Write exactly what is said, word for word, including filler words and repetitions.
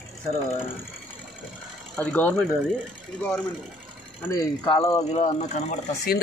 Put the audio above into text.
సరే, అది గవర్నమెంట్. అది ఇది గవర్నమెంట్. అంటే కాలువ గిలువ అన్న కనబడతా సీన్.